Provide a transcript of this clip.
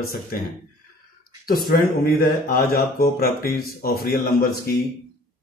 सकते हैं। तो स्टूडेंट, उम्मीद है आज आपको properties of real numbers की।